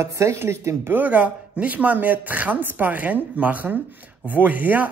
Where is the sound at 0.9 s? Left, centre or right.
Right.